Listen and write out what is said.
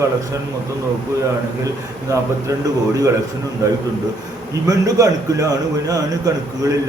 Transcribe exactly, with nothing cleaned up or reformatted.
Collection മൊത്തം നോക്കുകയാണെങ്കിൽ നാൽപ്പത്തിരണ്ട് കോടി കളക്ഷൻ ഉണ്ടായിട്ടുണ്ട്. ഇവന്റെ കണക്കിലാണ്, ഇവനാണ് കണക്കുകളെല്ലാം.